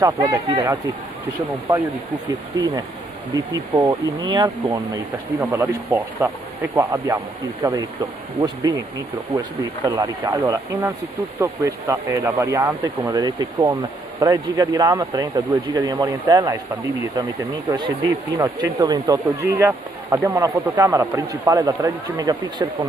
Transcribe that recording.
Vabbè, qui ragazzi ci sono un paio di cuffiettine di tipo in-ear con il tastino per la risposta e qua abbiamo il cavetto USB, micro USB per la ricarica. Allora, innanzitutto questa è la variante, come vedete, con 3 GB di RAM, 32 GB di memoria interna, espandibili tramite micro SD fino a 128 GB. Abbiamo una fotocamera principale da 13 megapixel con